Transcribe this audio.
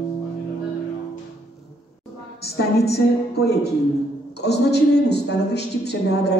Stanice Kojetín. K označenému stanovišti před nádražím.